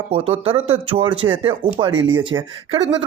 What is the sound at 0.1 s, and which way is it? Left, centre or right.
Speech, right.